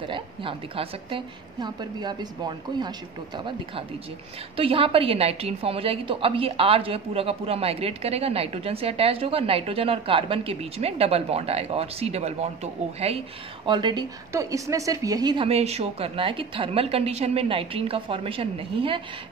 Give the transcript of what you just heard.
तरह यहाँ दिखा सकते हैं। यहाँ पर भी आप इस बॉन्ड को यहाँ शिफ्ट होता हुआ दिखा दीजिए। तो यहाँ पर ये नाइट्रीन फॉर्म हो जाएगी। तो अब ये आर जो है पूरा का पूरा माइग्रेट करेगा, नाइट्रोजन से अटैच्ड होगा, नाइट्रोजन और कार्बन के बीच में डबल बॉन्ड आएगा और C double bond तो ओ है ही ऑलरेडी। तो इसमें सिर्फ यही हमें शो करना है कि थर्मल कंडीशन में नाइट्रीन का फॉर्मेशन नहीं है।